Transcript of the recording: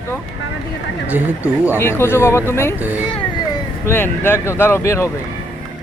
যেহেতু কি খোঁজো বাবা তুমি? প্লেন দেখ, দাঁড়াও, বের হবে।